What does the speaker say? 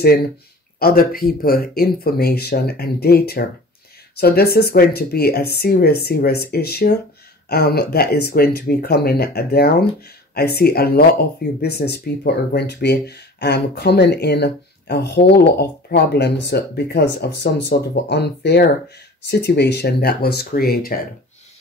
Other people information and data. So this is going to be a serious, serious issue that is going to be coming down. I see a lot of you business people are going to be coming in a whole lot of problems because of some sort of unfair situation that was created.